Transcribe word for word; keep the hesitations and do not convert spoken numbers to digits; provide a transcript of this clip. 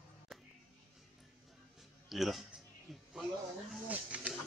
Yun na.